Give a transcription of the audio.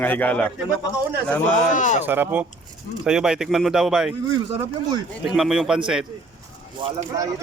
Higala. Salamat. Kasarap po. Sa'yo, bay, tikman mo daw, bay. Uy, masarap yan, boy. Tikman mo yung pansit. Walang diet.